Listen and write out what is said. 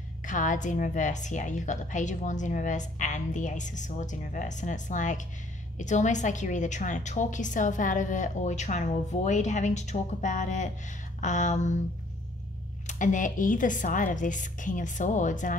cards in reverse here. You've got the Page of Wands in reverse and the Ace of Swords in reverse. And it's like, it's almost like you're either trying to talk yourself out of it or you're trying to avoid having to talk about it. And they're either side of this King of Swords. And